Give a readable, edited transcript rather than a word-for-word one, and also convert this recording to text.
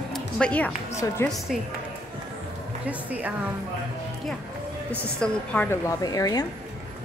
But yeah, so yeah, this is still part of the lobby area.